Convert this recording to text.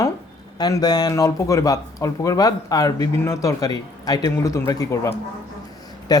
And then অল্প করে ভাত, অল্প করে ভাত আর বিভিন্ন তরকারি আইটেমগুলো তোমরা কি করবা।